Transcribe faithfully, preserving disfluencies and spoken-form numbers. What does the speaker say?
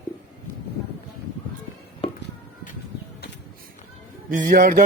Biz yerden